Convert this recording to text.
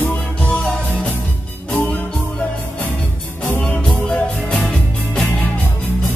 Bulbule, bulbule, bulbule.